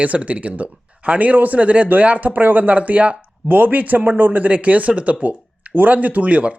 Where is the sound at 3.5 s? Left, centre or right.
Right.